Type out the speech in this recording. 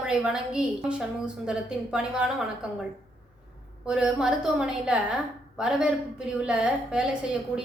வணங்கி சண்முக சுந்தரத்தின் பணிவான வணக்கங்கள். ஒரு மருத்துவமனையில் வரவேற்பு பிரிவில் வேலை செய்யக்கூடிய.